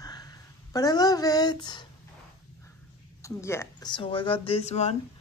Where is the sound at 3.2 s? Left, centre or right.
Centre.